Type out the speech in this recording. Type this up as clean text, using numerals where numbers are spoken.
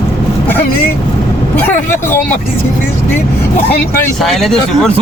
আমি পরোটা কমাইছি, মিষ্টি কমাই। চাইলে তো।